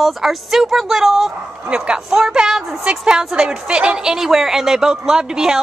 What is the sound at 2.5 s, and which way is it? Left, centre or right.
Speech, centre.